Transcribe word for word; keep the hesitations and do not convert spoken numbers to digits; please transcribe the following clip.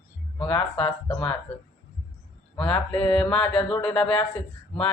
मग असं असतं माझं. मग आपले माझ्या जोडीला बी असेच मा.